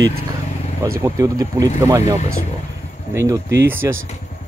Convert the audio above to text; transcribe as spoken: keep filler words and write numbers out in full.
Política. Fazer conteúdo de política mais não, pessoal. Nem notícias.